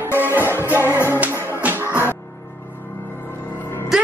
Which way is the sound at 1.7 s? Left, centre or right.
Right.